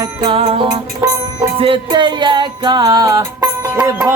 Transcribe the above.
একা যেতে একা এ।